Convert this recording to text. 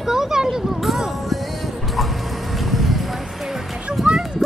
Goes under the room. The water's